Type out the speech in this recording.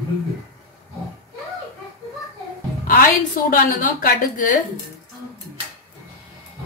Oil சூடானதும் கடுகு.